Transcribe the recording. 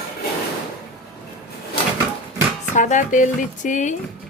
সাদা তেল দিচ্ছি।